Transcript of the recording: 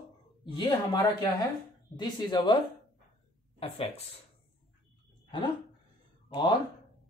ये हमारा क्या है, this is our fx, है ना, और।